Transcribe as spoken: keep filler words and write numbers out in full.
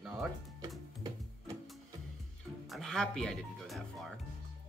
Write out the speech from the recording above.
Nog. I'm happy I didn't go that far.